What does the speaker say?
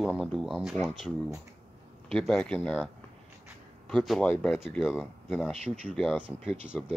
What I'm gonna do, I'm going to get back in there, put the light back together, then I shoot you guys some pictures of that.